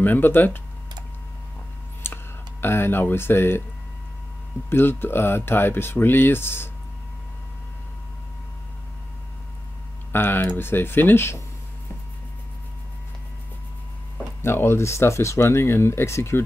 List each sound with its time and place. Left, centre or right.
0.0 s speech: left
2.0 s a sound: left
2.6 s speech: left
4.6 s speech: left
10.1 s speech: left
14.4 s speech: left